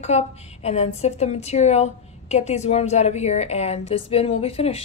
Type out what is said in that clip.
Cup and then sift the material, get these worms out of here, and this bin will be finished.